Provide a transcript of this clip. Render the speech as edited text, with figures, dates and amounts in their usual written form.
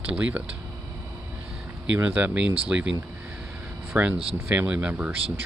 To leave it. Even if that means leaving friends and family members and